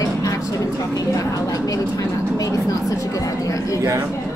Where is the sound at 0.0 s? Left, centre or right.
Left.